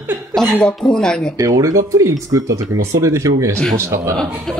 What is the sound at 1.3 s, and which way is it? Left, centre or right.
A man's voice, right.